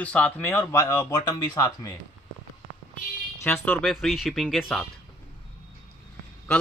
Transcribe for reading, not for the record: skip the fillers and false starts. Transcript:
साथ में है और बॉटम भी साथ में है। 600 रुपये फ्री शिपिंग के साथ।